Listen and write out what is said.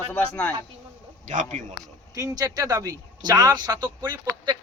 বসবাস নাই। ঝাঁপি মণ্ডল। তিন চারটা দাবি, 4 শতক করে প্রত্যেক।